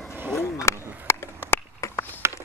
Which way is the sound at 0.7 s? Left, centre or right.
Left.